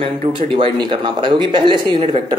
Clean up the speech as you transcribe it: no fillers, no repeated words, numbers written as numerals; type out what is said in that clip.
Magnitude से divide नहीं करना पड़ा, क्योंकि पहले से यूनिट वेक्टर।